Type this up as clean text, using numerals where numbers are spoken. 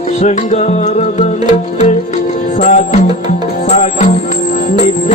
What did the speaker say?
ಶೃಂಗಾರದ ನಿದ್ದೆ ಸಾಕು ಸಾಕು ನಿದ್ದೆ.